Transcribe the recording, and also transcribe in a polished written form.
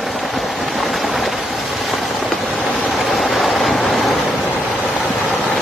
(no speech)